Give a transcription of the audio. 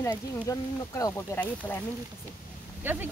Mira, Jim, yo no creo volver a ir, pero la Yasmín dijo sí. Yo sí.